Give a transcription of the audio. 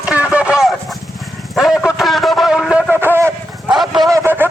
দফায়, 31 দফায় উল্লেখ আছে। আপনারা দেখে।